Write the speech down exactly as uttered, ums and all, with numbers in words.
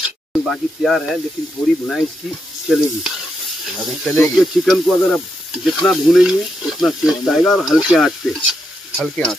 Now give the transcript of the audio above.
बाकी तैयार है, लेकिन थोड़ी भुनाई इसकी चलेगी। अभी चलेगी। क्योंकि चिकन को अगर आप जितना भूनेंगे उतना टेस्ट आएगा और हल्के आंच पे। हल्के आंच।